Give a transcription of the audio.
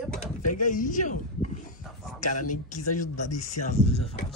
Pega aí, João. Esse cara nem quis ajudar a descer as luzes.